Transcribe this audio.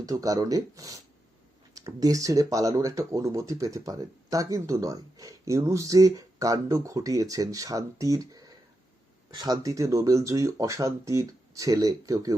কারণে দেশ ছেড়ে পালানোর একটা অনুমতি পেতে পারেন, তা কিন্তু নয়। ইউনূস যে কাণ্ড ঘটিয়েছেন, শান্তিতে নোবেলজয়ী অশান্তির ছেলে কেউ কেউ।